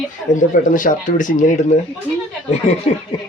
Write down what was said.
എന്താ പെട്ടെന്ന് ഷർട്ട് പിടിച്ച് ഇങ്ങനെ ഇടുന്നത്?